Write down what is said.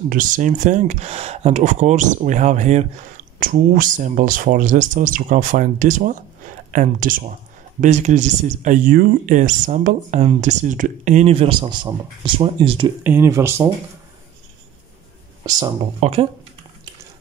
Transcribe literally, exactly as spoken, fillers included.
The same thing. And of course we have here two symbols for resistors. You can find this one and this one. Basically this is a U S symbol and this is the universal symbol. This one is the universal symbol. Okay.